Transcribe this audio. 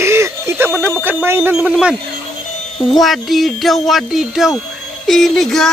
Kita menemukan mainan teman-teman. Wadidaw, wadidaw. Ini